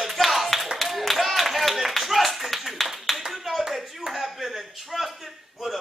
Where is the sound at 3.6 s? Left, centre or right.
Centre.